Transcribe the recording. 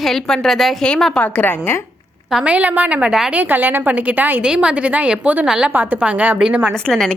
Help பண்ணுறத ஹேமா பார்க்குறாங்க. சமையலம்மா நம்ம டேடியை கல்யாணம் பண்ணிக்கிட்டா இதே மாதிரி தான் எப்போதும் நல்லா பார்த்துப்பாங்க அப்படின்னு மனசில்.